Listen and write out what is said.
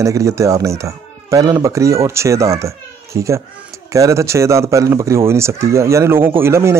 के लिए तैयार नहीं था। पहलन बकरी और 6 दांत है, ठीक है। कह रहे थे 6 दांत पहलन बकरी हो ही नहीं सकती, यानी लोगों को इलम ही नहीं।